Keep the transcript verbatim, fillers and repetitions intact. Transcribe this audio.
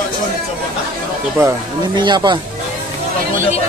Coba, ini mie apa?